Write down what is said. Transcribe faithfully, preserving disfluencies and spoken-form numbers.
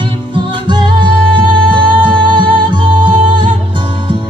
Forever.